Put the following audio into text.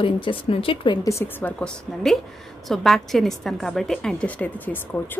Inches నుంచి 26 వరకు వస్తుందండి. So back chain ఇస్తాను కాబట్టి అడ్జస్ట్ అయితే చేసుకోవచ్చు.